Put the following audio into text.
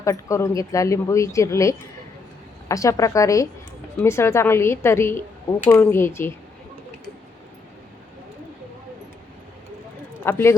Cut करून घेतला, लिंबूही चिरले. अशा प्रकारे मिसळ चांगली तरी उकळून घ्यायची. आपले.